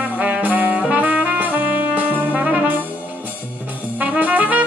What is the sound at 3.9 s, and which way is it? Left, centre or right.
Brass instrument, right.